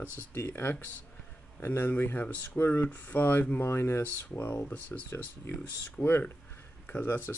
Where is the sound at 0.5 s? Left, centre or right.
Left.